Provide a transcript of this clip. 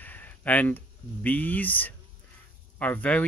And bees are very